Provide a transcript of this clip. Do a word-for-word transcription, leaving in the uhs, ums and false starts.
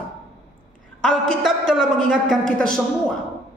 Alkitab telah mengingatkan kita semua.